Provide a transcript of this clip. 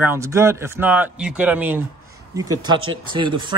Ground's good. If not, you could, I mean, you could touch it to the frame.